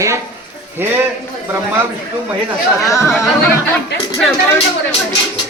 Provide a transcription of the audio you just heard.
हे ब्रह्मा, विष्णू, महेश असं असल्याप्रमाणे.